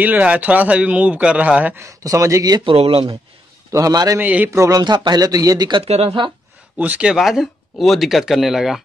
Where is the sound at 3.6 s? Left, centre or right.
Right.